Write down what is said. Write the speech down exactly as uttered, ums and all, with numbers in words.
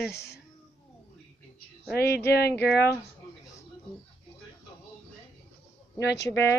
What are you doing, girl? You want your bed?